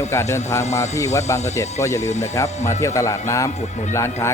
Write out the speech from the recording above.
โอกาสเดินทางมาที่วัดบางกระเจ็ดก็อย่าลืมนะครับ มาเที่ยวตลาดน้ำอุดหนุนร้านค้า